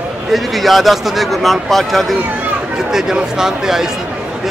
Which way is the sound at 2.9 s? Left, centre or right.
Centre.